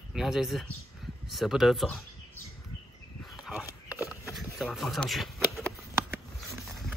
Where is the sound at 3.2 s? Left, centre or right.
Centre.